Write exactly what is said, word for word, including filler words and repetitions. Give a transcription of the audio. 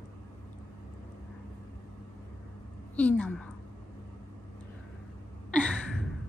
いいなも。